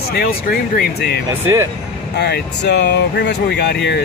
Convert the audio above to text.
Snailscream Dream Team. That's it. All right, so pretty much what we got here